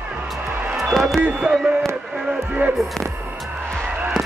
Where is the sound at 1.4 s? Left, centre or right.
Centre.